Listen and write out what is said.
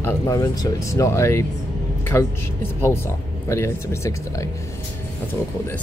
At the moment, so it's not a coach, it's a Pulsar Radiator 6 today. That's what we'll call this.